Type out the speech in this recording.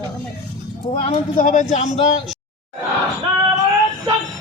খুব আনন্দিত হবে যে আমরা।